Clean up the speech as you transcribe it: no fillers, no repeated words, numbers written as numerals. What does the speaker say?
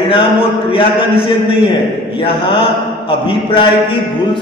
परिणाम और क्रिया का निषेध नहीं है, यहां अभिप्राय की भूल।